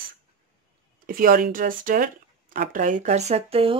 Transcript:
If you are interested आप try कर सकते हो।